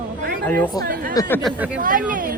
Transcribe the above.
Ayoko.